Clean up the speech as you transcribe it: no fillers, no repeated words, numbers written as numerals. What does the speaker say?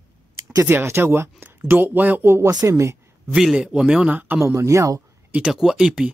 Kesi ya Gachagua ndo waseme vile wameona ama maoni yao itakuwa ipi.